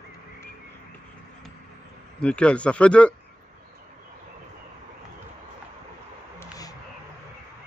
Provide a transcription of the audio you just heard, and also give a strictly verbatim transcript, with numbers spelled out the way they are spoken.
Nickel, ça fait deux.